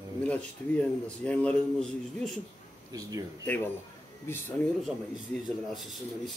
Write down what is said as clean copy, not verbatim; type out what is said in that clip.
Miraç TV yayınındasın. Yayınlarımızı izliyorsun. İzliyoruz. Eyvallah. Biz tanıyoruz ama izleyiciler açısından.